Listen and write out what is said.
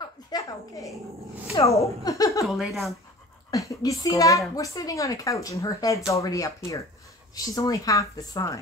Yeah, okay. No. Go lay down. You see that? We're sitting on a couch and her head's already up here. She's only half the size.